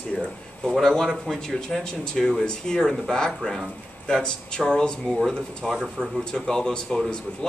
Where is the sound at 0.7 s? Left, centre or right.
Centre.